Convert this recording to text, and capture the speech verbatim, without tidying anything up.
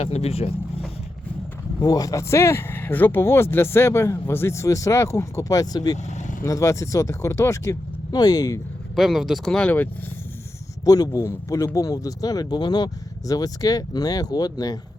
На бюджет. Вот. А це жоповоз для себе, возить свою сраку, копати собі на двадцять сотих картошки. Ну і, певно, вдосконалювати по-любому. По-любому вдосконалювати, бо воно заводське негодне.